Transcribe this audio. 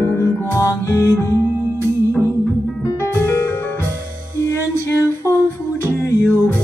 风光旖旎，眼前仿佛只有。